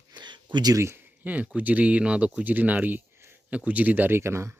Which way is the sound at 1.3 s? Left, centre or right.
Right.